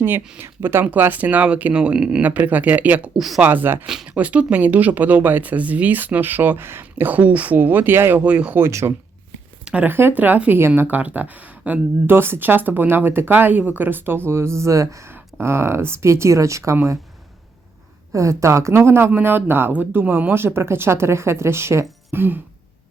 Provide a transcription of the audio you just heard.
Бо там класні навики, ну, наприклад, як у Фаза. Ось тут мені дуже подобається, звісно, що Хуфу. От я його і хочу. Рехетра офігенна карта. Досить часто, бо вона витикає, її використовую з п'ятірочками. Так, ну вона в мене одна. От думаю, може прокачати Рехетра ще.